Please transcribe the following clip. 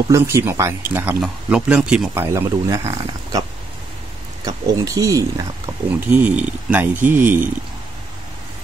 เรื่องพิมพ์ออกไปนะครับเนาะลบเรื่องพิมพ์ออกไปเรามาดูเนื้อหานะครับ กับองค์ที่นะครับกับองค์ที่ไหนที่